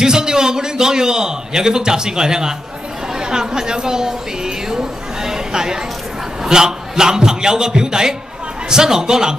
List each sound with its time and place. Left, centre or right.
0.0 s a man's voice: right
4.6 s a sound: right
6.4 s a man's voice: right